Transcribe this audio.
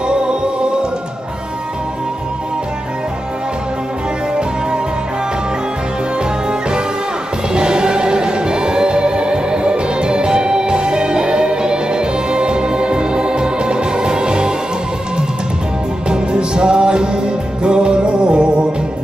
사이 더러운.